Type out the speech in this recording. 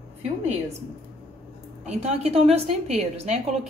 Fio mesmo. Então, aqui estão meus temperos, né? Coloquei